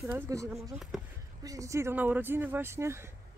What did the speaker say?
Która jest godzina może? Później dzieci idą na urodziny właśnie.